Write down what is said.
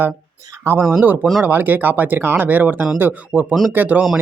அவன் வந்து ஒரு பொண்ணோட வாழ்க்கையை காப்பாற்றிருக்கான். ஆனால் வேற ஒருத்தன் வந்து ஒரு பொண்ணுக்கே துரோகம் பண்ணி.